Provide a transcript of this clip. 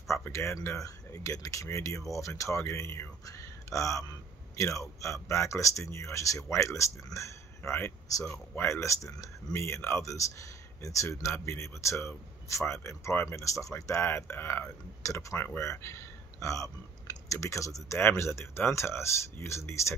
Propaganda, getting the community involved in targeting you, blacklisting you, I should say whitelisting, right? So whitelisting me and others into not being able to find employment and stuff like that, to the point where because of the damage that they've done to us using these